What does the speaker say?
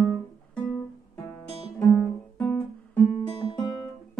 (no speech)